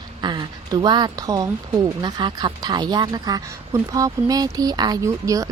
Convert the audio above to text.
หรือว่าท้องผูกนะคะ ขับถ่ายยากนะคะ คุณพ่อคุณแม่ที่อายุเยอะ